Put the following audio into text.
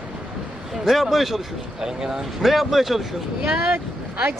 Ne yapmaya çalışıyorsun? Ne yapmaya çalışıyorsun? Ya.